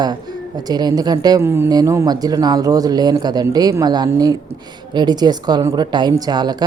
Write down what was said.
చేయలేదు. ఎందుకంటే నేను మధ్యలో 4 రోజులు లేను కదండి, మళ్ళీ అన్నీ రెడీ చేసుకోవాలని కూడా టైం చాలక.